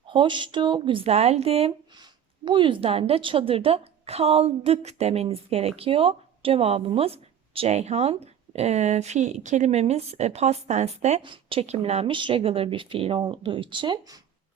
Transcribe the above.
Hoştu, güzeldi. Bu yüzden de çadırda kaldık demeniz gerekiyor. Cevabımız Ceyhan. Kelimemiz past tense'te çekimlenmiş regular bir fiil olduğu için.